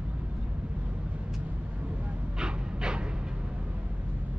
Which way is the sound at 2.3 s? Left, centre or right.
Centre.